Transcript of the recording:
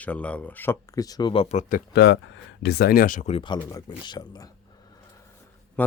ইনশাল্লাহ সব কিছু বা প্রত্যেকটা ডিজাইনে আশা করি ভালো লাগবে ইনশাল্লাহ।